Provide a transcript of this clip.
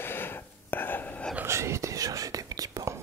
J'ai été chercher des petits pains.